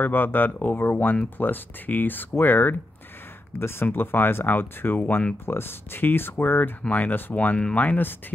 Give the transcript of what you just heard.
About that, over 1 plus t squared. This simplifies out to 1 plus t squared minus 1 minus t.